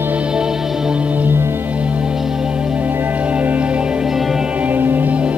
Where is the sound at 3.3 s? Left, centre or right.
Right.